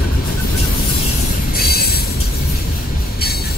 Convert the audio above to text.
(no speech)